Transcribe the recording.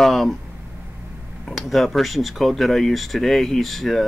The person's code that I used today, he's